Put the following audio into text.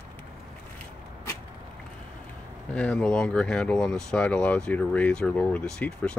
And the longer handle on the side allows you to raise or lower the seat for some.